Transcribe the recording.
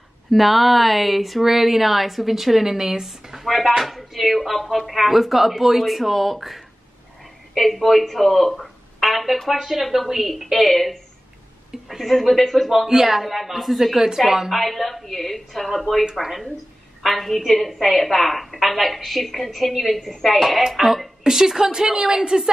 Nice, really nice. We've been chilling in these. We're about to do our podcast. We've got a boy talk. It's boy talk. And the question of the week is, this was one girl's dilemma. This is a good one. She said, I love you to her boyfriend, and he didn't say it back. And like, she's continuing to say it. And oh, she's continuing to say